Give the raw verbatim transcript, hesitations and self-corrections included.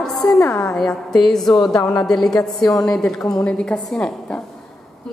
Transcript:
Darsena è atteso da una delegazione del comune di Cassinetta?